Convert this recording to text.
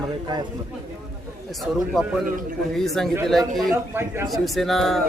काय असणार? स्वरूप आपण पूर्वीही सांगितलेलं आहे की शिवसेना.